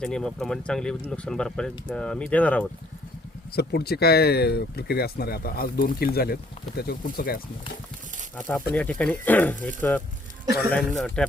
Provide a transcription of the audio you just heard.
नियमाप्रमाणे चांगली नुकसान भरपाई आम्ही देणार आहोत. सर, पुढची काय प्रक्रिया असणार आहे आता? आज दोन किल झालेत, तर त्याच्यावर पुढचं काय असणार आहे? आता आपण या ठिकाणी एक ऑनलाईन ट्रॅप.